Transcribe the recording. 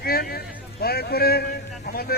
দয়া করে আমাদের।